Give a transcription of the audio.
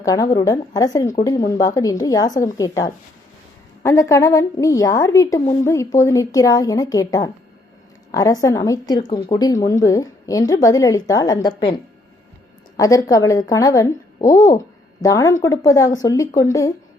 கணவருடன் அரசரின் குடில் முன்பாக நின்று யாசகம் கேட்டாள். அந்த கணவன், நீ யார் வீட்டு முன்பு இப்போது நிற்கிறாய் என கேட்டான். அரசன் அமைத்திருக்கும் குடில் முன்பு என்று பதிலளித்தாள் அந்த பெண். அதற்கு அவளது கணவன், ஓ, தானம் கொடுப்பதாக சொல்லிக்கொண்டு